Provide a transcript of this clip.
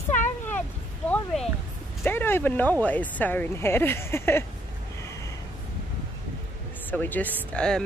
Siren Head Forest. They don't even know what is Siren Head. So we just